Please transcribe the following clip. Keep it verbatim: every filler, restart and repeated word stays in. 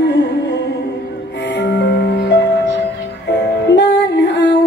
บ้านเฮา